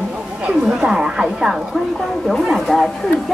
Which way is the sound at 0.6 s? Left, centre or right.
Centre.